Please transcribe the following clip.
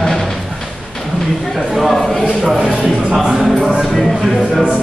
I don't mean to cut you off, I'm just trying to keep time, you know what I mean? That's.